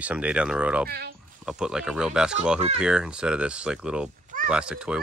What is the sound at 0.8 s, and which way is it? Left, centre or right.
Speech, right.